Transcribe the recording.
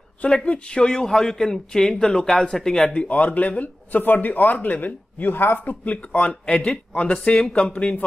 So let me show you how you can change the locale setting at the org level. So for the org level, you have to click on edit on the same company.